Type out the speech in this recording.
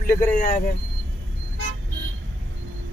लेकर जाएगा।